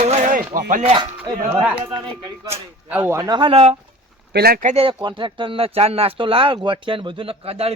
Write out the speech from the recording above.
ઓય, ઓય, વાપર લે. ઓય, બંધા. આ વાનો હે ને, પેલા કહી દે કોન્ટ્રાક્ટર ને ચા નાસ્તો લાવ, ગોઠિયા ને બધું ને કદાળી.